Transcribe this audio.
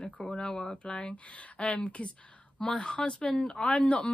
In the corner while we're playing, because my husband, I'm not.